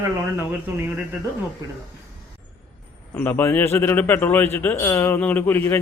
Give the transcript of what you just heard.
വെള്ളം കൂടി നമുക്കൊരു തുണിയും കൂടി ഇട്ടിട്ട് ഒന്ന് ഒപ്പിടുക ഉണ്ട്. അപ്പോൾ അതിനുശേഷം ഇതിലൂടെ പെട്രോൾ ഒഴിച്ചിട്ട് ഒന്നും കൂടി കുലുക്കി.